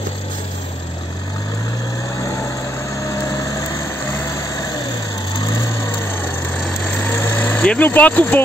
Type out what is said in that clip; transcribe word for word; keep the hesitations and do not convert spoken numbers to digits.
Jednu páku po.